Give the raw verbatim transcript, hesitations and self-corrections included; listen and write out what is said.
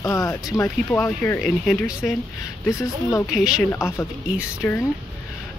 Uh, to my people out here in Henderson, this is the location off of Eastern.